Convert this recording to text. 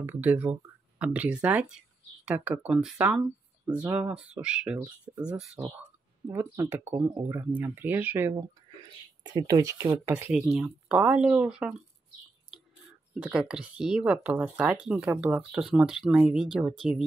Буду его обрезать, так как он сам засушился, засох. Вот на таком уровне обрежу его. Цветочки вот последние опали уже. Такая красивая, полосатенькая была. Кто смотрит мои видео, те